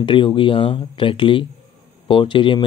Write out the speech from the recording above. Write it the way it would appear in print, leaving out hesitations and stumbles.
Entry होगी यहाँ directly porch area में।